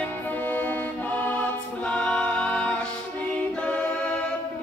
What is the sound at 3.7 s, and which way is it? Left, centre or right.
A capella, centre.